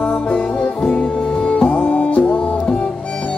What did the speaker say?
में फिर आ जाए।